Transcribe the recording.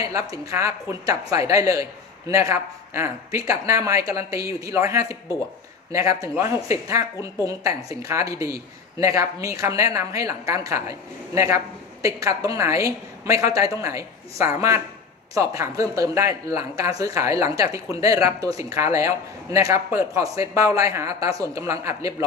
รับสินค้าคุณจับใส่ได้เลยนะครับพิกัดหน้าไมล์การันตีอยู่ที่ 150 บวกนะครับถึง 160 ถ้าคุณปรุงแต่งสินค้าดีๆนะครับมีคำแนะนำให้หลังการขายนะครับติดขัดตรงไหนไม่เข้าใจตรงไหน สามารถสอบถามเพิ่มเติมได้หลังการซื้อขายหลังจากที่คุณได้รับตัวสินค้าแล้วนะครับเปิดพอร์ตเซตเบ้าไล่หาอัตราส่วนกำลังอัดเรียบร้อย